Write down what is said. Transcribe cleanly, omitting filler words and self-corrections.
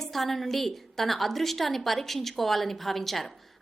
స్థానం నుండి తన అదృష్టాన్ని పరీక్షించుకోవాలని భావించారు.